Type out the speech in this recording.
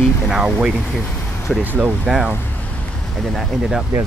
And I was waiting here till it slows down. And then I ended up, there's